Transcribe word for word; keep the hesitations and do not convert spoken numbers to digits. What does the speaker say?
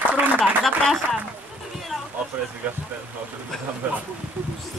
W rundach. Zapraszam.